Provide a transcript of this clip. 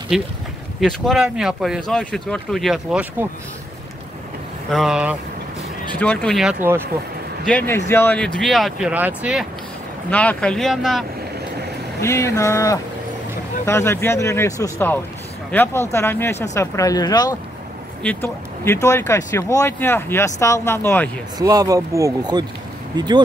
И скорая меня повезла в четвертую неотложку. Где мне сделали две операции на колено и на тазобедренный сустав. Я полтора месяца пролежал, и только сегодня я стал на ноги. Слава Богу, хоть идешь.